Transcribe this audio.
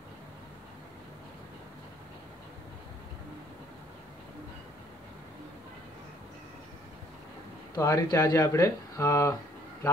તો આ રીતે આજે આપણે.